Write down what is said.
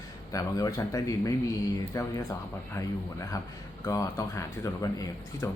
แต่บังเอิญว่าชั้นใต้ดินไม่มีเจ้าหน้าที่รักษาความปลอดภัยอยู่นะครับ ก็ต้องหาที่จอดรถกันเองที่จอด